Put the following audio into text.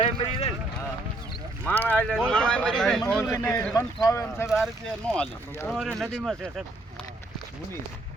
મરી જાય ને. માણા એટલે માણા મરી જાય. મંજૂરી નહીં, મન ફાવે એમ સાહેબ આ રીતે ન હાલે. નદીમાં છે સાહેબ.